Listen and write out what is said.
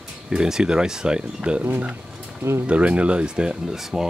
You can see the right side, the ranula is there, the small